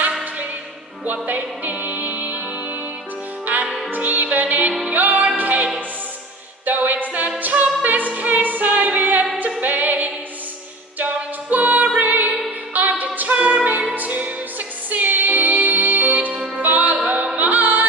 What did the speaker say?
Exactly what they need. And even in your case, though it's the toughest case I've yet to face, don't worry, I'm determined to succeed. Follow my